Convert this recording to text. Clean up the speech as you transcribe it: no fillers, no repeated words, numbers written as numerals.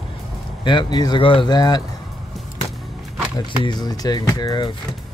Yep, these will go to that. That's easily taken care of.